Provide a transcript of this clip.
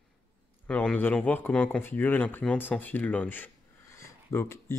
Alors nous allons voir comment configurer l'imprimante sans fil Launch. Donc